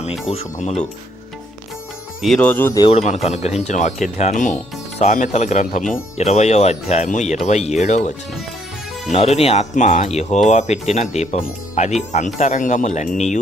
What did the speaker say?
మీకు శుభములు. ఈరోజు దేవుడు మనకు అనుగ్రహించిన వాక్య ధ్యానము సామెతల గ్రంథము 20వ అధ్యాయము 27వ వచనం. నరుని ఆత్మ యెహోవా పెట్టిన దీపము, అది అంతరంగములన్నీయు.